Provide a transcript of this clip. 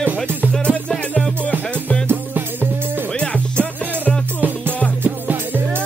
وهذه زغرات على محمد ويا عشاق رسول الله.